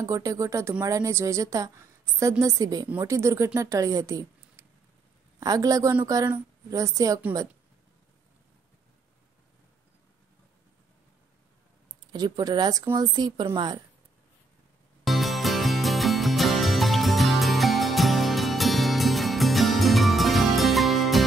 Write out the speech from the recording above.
ગોટે ગોટા ધુમાડાને જોઈ જતા સદનસીબે મોટી દુર્ઘટના ટળી હતી. આગ લાગવાનું કારણ રહસ્ય અકમત. રિપોર્ટર રાજકમલસિંહ પરમાર.